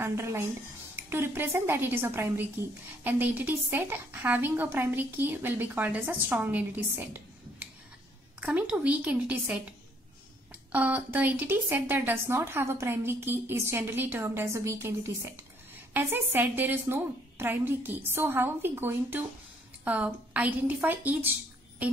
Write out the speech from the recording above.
Underlined to represent that it is a primary key, and the entity set having a primary key will be called as a strong entity set. Coming to weak entity set, the entity set that does not have a primary key is generally termed as a weak entity set. As I said, there is no primary key. So how are we going to identify each